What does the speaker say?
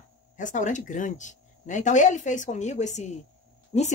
Restaurante grande, né? Então ele fez comigo esse... Me ensinou.